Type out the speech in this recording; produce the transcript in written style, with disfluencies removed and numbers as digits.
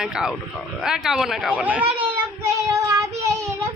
খাবো না, খাবো না, খাবো না, খাবো না। এবার এরকম এরকম আমি এরকম।